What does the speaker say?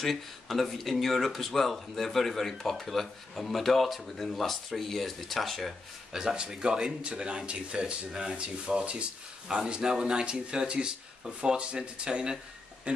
And in Europe as well, and they're very, very popular. And my daughter, within the last 3 years, Natasha, has actually got into the 1930s and the 1940s and is now a 1930s and 40s entertainer in